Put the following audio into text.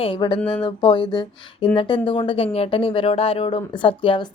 ഇവിടെ നിന്ന് പോയത്. എന്നിട്ട് എന്തുകൊണ്ട് ഗംഗേട്ടൻ ഇവരോട് ആരോടും സത്യാവസ്ഥ